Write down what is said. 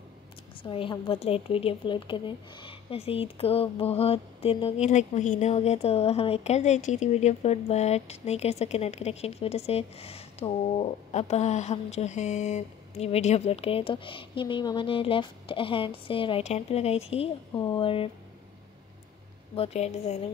Sorry, हम बहुत late video upload कर रहे हैं। वैसे ईद को बहुत दिन हो गए, लाइक महीना हो गया, तो हमें कर देनी चाहिए थी video upload, but नहीं कर सके नेट कनेक्शन की वजह से। तो अब हम जो है ये वीडियो अपलोड करें। तो ये मेरी मम्मा ने लेफ़्ट हैंड से राइट हैंड पे लगाई थी और बहुत प्यारा डिज़ाइन है।